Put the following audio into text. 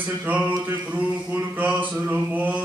Să caute pruncul ca să-l omoare.